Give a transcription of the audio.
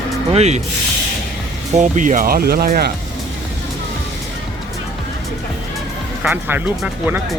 เฮ้ย Phobia เหรอหรืออะไรอ่ะ การถ่ายรูปน่ากลัวน่ากลัว.